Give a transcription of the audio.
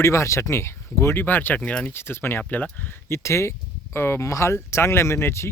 गोडीबार छाटणी, गोडीबार छाटणीला निश्चितचपणे आपल्याला इथे माल चांगल्या मिळण्याची.